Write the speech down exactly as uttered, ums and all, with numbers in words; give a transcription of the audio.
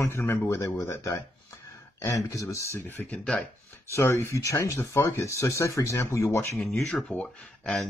Can remember where they were that day, and because it was a significant day. So if you change the focus, so say for example you're watching a news report and